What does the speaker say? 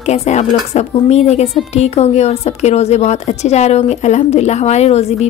कैसे हैं आप लोग सब? उम्मीद है कि सब ठीक होंगे और सबके रोज़े बहुत अच्छे जा रहे होंगे। अल्हम्दुलिल्लाह हमारे रोज़े भी।